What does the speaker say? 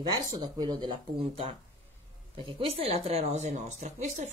Diverso da quello della punta, perché questa è la tre rose nostra, questo è.